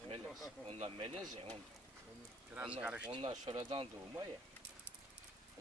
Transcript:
Melez. Onlar melez ya. Biraz karıştı. Onlar sonradan doğma ya.